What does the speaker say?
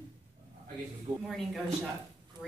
I guess it's Morning, Gosha.